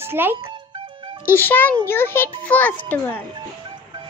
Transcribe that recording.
Like Ishan, you hit first one.